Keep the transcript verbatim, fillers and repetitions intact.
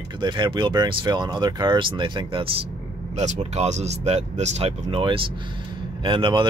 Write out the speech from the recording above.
They've had wheel bearings fail on other cars, and they think that's that's what causes that this type of noise. And um, other